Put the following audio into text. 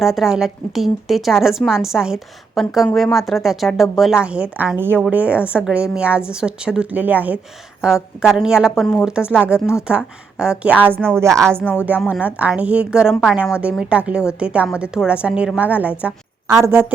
घरात राहायला 3 ते 4च माणसं आहेत, पण कंगवे मात्र त्याच्या डब्बल आहेत आणि एवढे सगळे मी आज स्वच्छ धुतलेले आहेत, कारण याला पण मुहूर्तच लागत नव्हता की आज न उद्या, आज न उद्या म्हणत. आणि हे गरम पाण्यामध्ये मी टाकले होते, त्यामध्ये थोडासा निरमा घालायचा, अर्धा ते.